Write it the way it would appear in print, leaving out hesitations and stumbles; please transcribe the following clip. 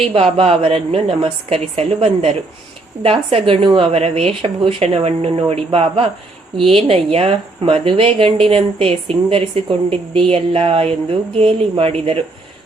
ಬಾಬಾ ಅವರನ್ನು ನಮಸ್ಕರಿಸಲು ಬಂದರು. ದಾಸಗಣು ಅವರ ವೇಷಭೂಷಣವನ್ನು ನೋಡಿ ಬಾಬಾ, "ಏನಯ್ಯ, ಮದುವೆ ಗಂಡಿನಂತೆ ಸಿಂಗರಿಸಿಕೊಂಡಿದ್ದೀಯಲ್ಲ" ಎಂದು ಗೇಲಿ ಮಾಡಿದರು.